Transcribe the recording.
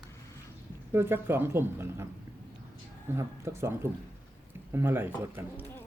เพื่อจัก2 ทุ่มกันนะครับ จัก2 ทุ่ม มาไลฟ์สดกัน